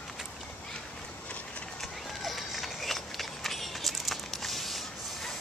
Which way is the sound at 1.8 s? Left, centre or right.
Centre.